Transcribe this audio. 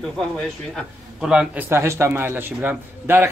فهو يشوي. قربان ئێستا هێشتا مایە لە شیبرام. دارە.